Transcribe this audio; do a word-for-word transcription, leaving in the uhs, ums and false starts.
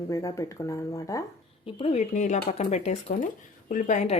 విడిగా పెట్టుకున్నాను అనమాట. ఇప్పుడు వీటిని ఇలా పక్కన పెట్టేసుకొని ఉల్లిపాయని.